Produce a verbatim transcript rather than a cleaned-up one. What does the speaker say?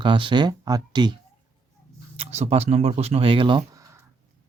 আসে আটটি। সো পাঁচ নম্বর প্রশ্ন হয়ে গেল।